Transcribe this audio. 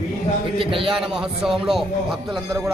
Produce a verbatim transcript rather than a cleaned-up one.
ఇట్టి కళ్యాణ మహోత్సవంలో భక్తులందరూ కూడా.